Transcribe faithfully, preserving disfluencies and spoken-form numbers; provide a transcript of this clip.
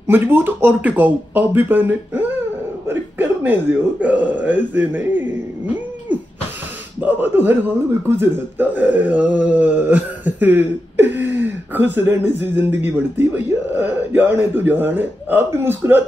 मजबूत और टिकाऊ, आप भी पहने, पर करने से होगा, ऐसे नहीं। बाबा तो हर हाल में खुश रहता है यार। खुश रहने से जिंदगी बढ़ती भैया, जाने तो जाने। आप भी मुस्कुराते।